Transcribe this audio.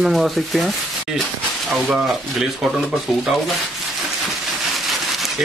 मंगवा सकते हैं। آؤ گا گلیس کاٹن اپر سوٹ آؤ گا۔